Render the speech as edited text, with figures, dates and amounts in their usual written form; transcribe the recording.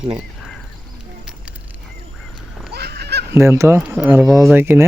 দেন তো আর পাওয়া যায় কিনা।